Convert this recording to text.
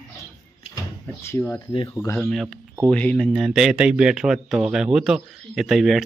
अच्छी बात है, देखो घर में अब कोई ही नहीं है, तो इतना ही बैठ रहो, तो अगर हो तो इतना ही बैठ।